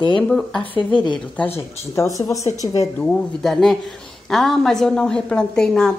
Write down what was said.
Setembro a fevereiro, tá, gente? Então, se você tiver dúvida, né? Ah, mas eu não replantei nada.